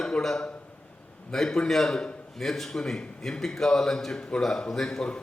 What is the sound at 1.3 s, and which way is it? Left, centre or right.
A man's voice, centre.